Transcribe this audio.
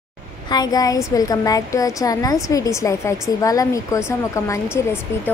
Hi guys, welcome back to our channel Sweeties Life Hacks. ఇవాళ మీకోసం ఒక మంచి రెసిపీతో